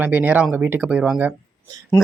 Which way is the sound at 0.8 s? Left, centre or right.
Right.